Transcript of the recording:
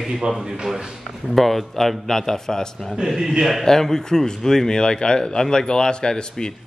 Keep up with you boys. Bro, I'm not that fast, man. Yeah. And we cruise, believe me. Like, I'm like the last guy to speed.